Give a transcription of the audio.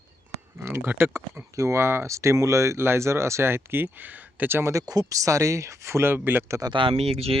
घटक किंवा स्टेम्युलायझर असे आहेत की त्याच्यामध्ये खूप सारे फुलं बिलगतात. आता आम्ही एक जे.